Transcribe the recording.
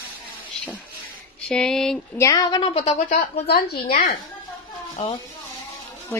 Sẽ nhá, có nó bắt tao có chọn gì nhá. Ờ.